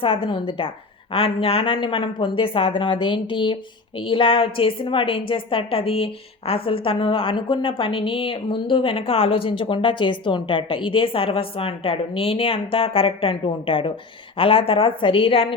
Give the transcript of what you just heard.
సాధన ఉందిట. ఆ జ్ఞానాన్ని మనం పొందే సాధనం అదేంటి? ఇలా చేసిన వాడు ఏం చేస్తాడట? అది అసలు తను అనుకున్న పనిని ముందు వెనక ఆలోచించకుండా చేస్తూ ఉంటాడట. ఇదే సర్వస్వం అంటాడు, నేనే అంతా కరెక్ట్ అంటూ ఉంటాడు. అలా తర్వాత శరీరాన్ని.